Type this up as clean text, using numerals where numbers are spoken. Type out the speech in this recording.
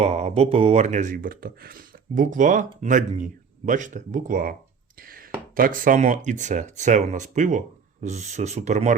А або пивоварня Зіберта. Буква А на дні. Бачите? Буква А. Так само і це. Це у нас пиво з супермаркету.